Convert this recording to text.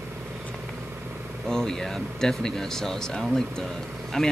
Oh yeah, I'm definitely gonna sell this. I don't like the... I mean,